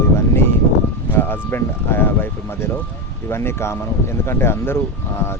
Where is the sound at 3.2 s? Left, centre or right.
Left.